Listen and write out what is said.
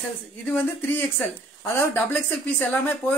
இது வந்து 3XL, அதாவது XXL piece எல்லாமே போய்.